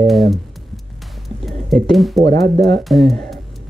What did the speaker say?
É temporada.